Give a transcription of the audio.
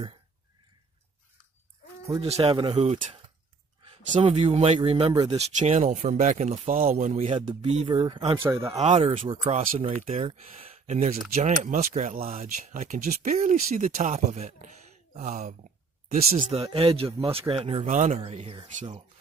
We're just having a hoot. Some of you might remember this channel from back in the fall when we had the otters were crossing right there. And there's a giant muskrat lodge. I can just barely see the top of it. This is the edge of Muskrat Nirvana right here. So.